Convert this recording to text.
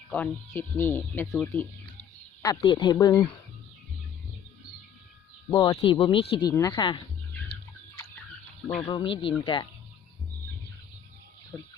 ก่อนคลิปนี้แม่สูติ อัปเดตให้เบิ่ง บ่อที่บ่มีขี้ดินนะคะ บ่อบ่มีดินกะ